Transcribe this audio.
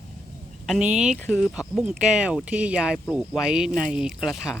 อันนี้คือผักบุ้งแก้วที่ยายปลูกไว้ในกระถาง